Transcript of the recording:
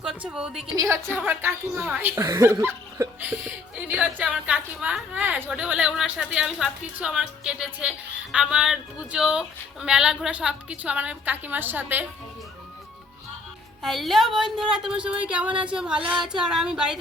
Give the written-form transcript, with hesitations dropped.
করছে বৌদিকে। ইনি হচ্ছে আমার কাকিমা হয়, ইনি হচ্ছে আমার কাকিমা। হ্যাঁ, ছোটবেলায় ওনার সাথে আমি সব কিছু আমার কেটেছে, আমার পুজো, মেলা ঘোরা সব কিছু আমার কাকিমার সাথে। হ্যালো বন্ধুরা, তোমরা সবাই কেমন আছো? ভালো আছো? আর আমি বাড়িতে।